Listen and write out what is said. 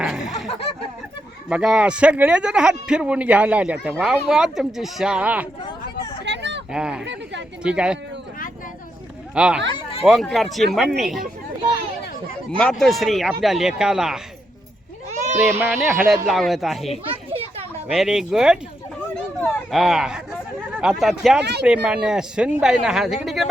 बघा, सगळेजण हात फिरवून घ्यायला आल्या तर वा वा, तुमची शाळा. हा, ठीक आहे. हा, ओंकारची मम्मी मातोश्री आपल्या लेकाला प्रेमाने हळद लावत आहे. Very good. हा, आता त्याच प्रेमाने सुनबाईना हात इकडे इकडे.